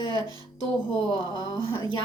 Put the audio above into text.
того,